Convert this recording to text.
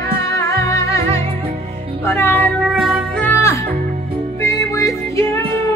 But I'd rather be with you.